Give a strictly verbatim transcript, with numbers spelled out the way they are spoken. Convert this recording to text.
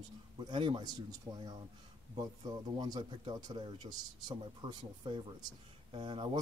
With any of my students playing on, but the, the ones I picked out today are just some of my personal favorites. And I wasn't